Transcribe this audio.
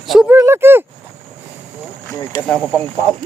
Super laki! May kasama pang pao.